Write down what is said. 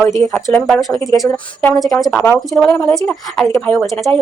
এদিকে খাচ্ছিলো। আমি বারবার সবাইকে জিজ্ঞাসা করছিলাম কেমন হয়েছে কেমন হয়েছে, বাবাও কিছু তো বলে না ভালো হয়েছে না, আর এদিকে ভাইও বলছে না। যাই হোক।